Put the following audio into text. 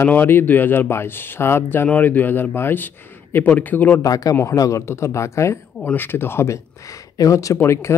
জানুয়ারি 2022, 7 জানুয়ারি 2022 এই পরীক্ষাগুলো ঢাকা মহানগর তথা ঢাকায় অনুষ্ঠিত হবে। এ হচ্ছে পরীক্ষা।